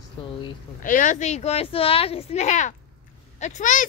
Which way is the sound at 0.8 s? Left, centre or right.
Left.